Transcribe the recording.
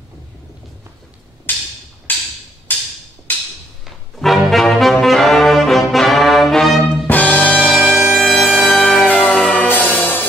(no speech)